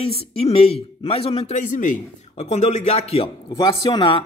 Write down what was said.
3,5, mais ou menos 3,5. Quando eu ligar aqui, ó, eu vou acionar.